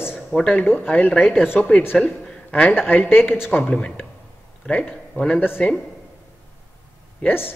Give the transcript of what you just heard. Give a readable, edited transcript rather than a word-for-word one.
What I'll do, I'll write SOP itself and I'll take its complement, right? One and the same. Yes.